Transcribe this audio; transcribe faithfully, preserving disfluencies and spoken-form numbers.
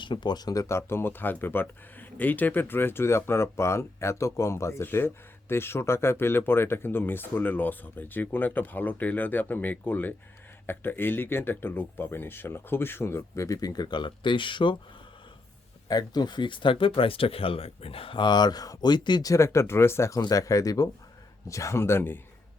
পছন্দের তারতম্য থাকবে, বাট এই টাইপের ড্রেস যদি আপনারা পান এত কম বাজেটে, তেইশশো টাকায় পেলে পরে এটা কিন্তু মিস করলে লস হবে। যে কোনো একটা ভালো টেইলার দিয়ে আপনি মেক করলে একটা এলিগেন্ট একটা লুক পাবেন ইনশাল্লাহ। খুবই সুন্দর বেবি পিঙ্কের কালার, তেইশশো একদম ফিক্স থাকবে, প্রাইসটা খেয়াল রাখবেন। আর ঐতিহ্যের একটা ড্রেস এখন দেখাই দিব, জামদানি।